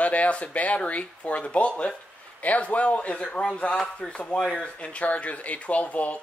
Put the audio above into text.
Lead acid battery for the Boatlift, as well as it runs off through some wires and charges a 12-volt